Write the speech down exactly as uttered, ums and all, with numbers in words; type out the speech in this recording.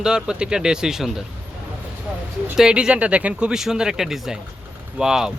প্রত্যেকটা ড্রেসই সুন্দর। তো এই ডিজাইনটা দেখেন, খুবই সুন্দর একটা ডিজাইন, ওয়াও।